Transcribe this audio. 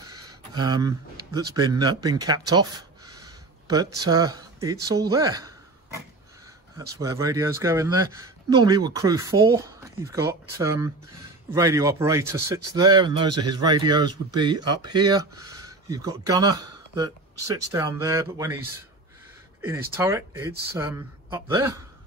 that's been capped off, but it's all there. That's where radios go in there. Normally with crew 4, you've got radio operator sits there, and those are his radios would be up here. You've got gunner that sits down there, but when he's in his turret, it's up there.